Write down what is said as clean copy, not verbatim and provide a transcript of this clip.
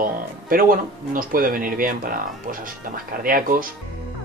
Pero bueno, nos puede venir bien para, pues, esos temas cardíacos.